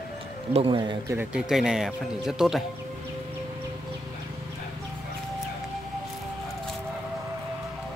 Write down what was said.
Cái bông này, cây này phát triển rất tốt này.